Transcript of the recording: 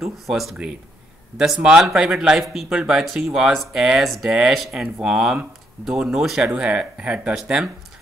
To first grade. The small private life peopled by three was as dash and warm, though no shadow had touched them.